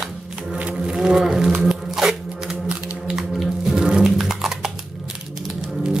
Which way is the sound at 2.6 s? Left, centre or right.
Right.